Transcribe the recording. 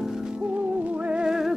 Where